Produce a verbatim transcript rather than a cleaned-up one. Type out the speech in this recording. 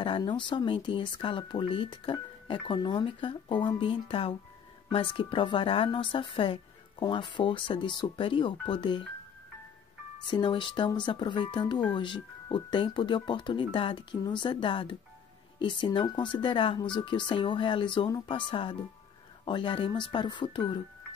Não somente em escala política, econômica ou ambiental, mas que provará a nossa fé com a força de superior poder. Se não estamos aproveitando hoje o tempo de oportunidade que nos é dado, e se não considerarmos o que o Senhor realizou no passado, olharemos para o futuro.